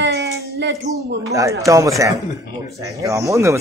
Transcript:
Đấy, cho một xẻng. Cho mỗi người một.